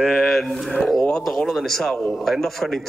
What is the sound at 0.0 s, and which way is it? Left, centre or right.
A man's voice, centre.